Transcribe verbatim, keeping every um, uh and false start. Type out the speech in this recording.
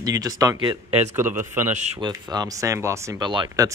You just don't get as good of a finish with um, sandblasting, but like it's